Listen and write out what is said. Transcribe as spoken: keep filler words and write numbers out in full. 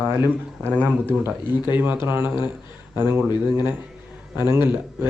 കാലും അനങ്ങാൻ ബുദ്ധിമുട്ടാണ്. ഈ കൈ മാത്രമാണ് അങ്ങനെ അനങ്ങുള്ളൂ, ഇതിങ്ങനെ അനങ്ങില്ല.